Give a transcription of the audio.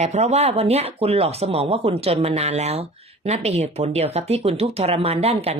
แต่เพราะว่าวันนี้คุณหลอกสมองว่าคุณจนมานานแล้ว นั่นเป็นเหตุผลเดียวครับที่คุณทุกข์ทรมานด้านการ